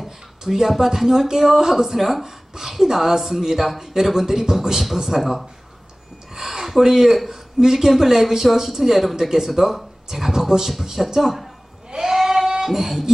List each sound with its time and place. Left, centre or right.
0.4 s speech: centre
2.0 s speech: centre
2.2 s a sound: centre
2.7 s speech: centre
6.7 s speech: centre
11.9 s sheep: centre
12.6 s speech: centre